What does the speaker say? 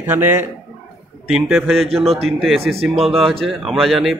এখানে তিনটে ফেজের জন্য তিনটে এসি সিম্বল দেওয়া হয়েছে। আমরা জানি।